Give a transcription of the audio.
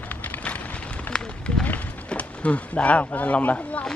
Ừ, đã không? Thanh long đã.